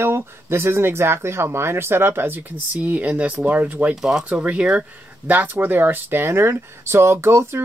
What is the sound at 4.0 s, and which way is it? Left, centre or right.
Speech, centre.